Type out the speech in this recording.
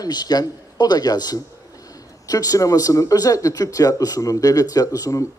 Gelmişken o da gelsin. Türk sinemasının, özellikle Türk tiyatrosunun, devlet tiyatrosunun.